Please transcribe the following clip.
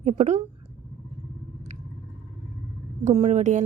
ఇప్పుడు గుమ్మడి వడియాలు.